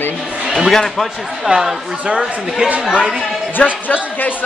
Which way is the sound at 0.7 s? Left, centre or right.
Centre.